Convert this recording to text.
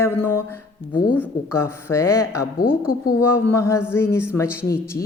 Був у кафе або купував в магазині смачні.